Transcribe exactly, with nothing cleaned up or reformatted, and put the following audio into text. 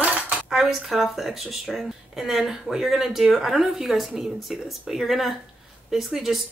I always cut off the extra string. And then what you're gonna do, I don't know if you guys can even see this, but you're gonna basically just